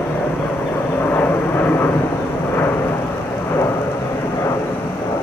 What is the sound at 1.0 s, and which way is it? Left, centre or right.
Vehicle, left.